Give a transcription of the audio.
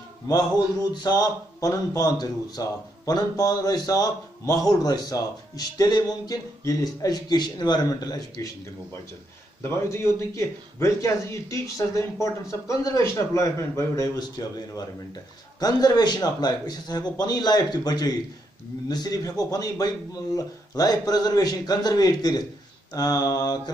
ماحول روٗد صاف، پَنُن پان تہِ روٗد صاف، پَنُن پان روزِ صاف، ماحول روزِ صاف۔ یہِ چھُ تیٚلے مُمکِن ییٚلہِ أسۍ ایجوکیشن، اِنوارمٮ۪نٛٹل ایجوکیشن دِمو بَچَن۔ دَپان یُتُے یوت نہٕ کینٛہہ، بلکہِ ہسا یہِ teaches us the importance of conservation of life and biodiversity of the environment. Conservation of life، أسۍ ہسا ہٮ۪کو پَنٕنۍ لایف تہِ بَچٲیِتھ، نہ صرف ہٮ۪کو پَنٕنۍ لایف پرٛزرویشن، کنزرویٹ کٔرِتھ۔